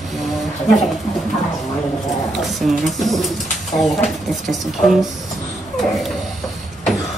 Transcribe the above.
Let's see, this just in case.